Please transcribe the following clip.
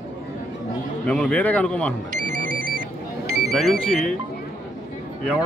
మిమ్మల్ని వేరేగా అనుకోమాకండి. దయించి.